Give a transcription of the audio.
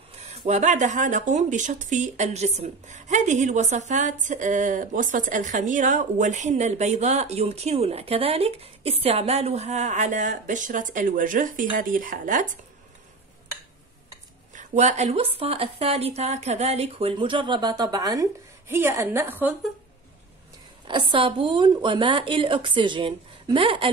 وبعدها نقوم بشطف الجسم. هذه الوصفات، وصفة الخميرة والحنة البيضاء، يمكننا كذلك استعمالها على بشرة الوجه في هذه الحالات. والوصفة الثالثة كذلك والمجربة طبعا هي أن نأخذ الصابون وماء الأكسجين. ماء.